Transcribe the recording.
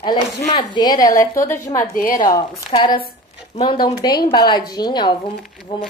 Ela é de madeira, ela é toda de madeira, ó. Os caras mandam bem embaladinha, ó. Vou